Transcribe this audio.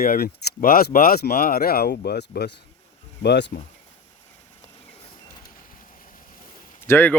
આવી. બસ બસ માં, અરે આવું, બસ બસ બસ માં. જય.